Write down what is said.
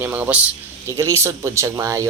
Mga boss. Kay galisod pod siya maayo.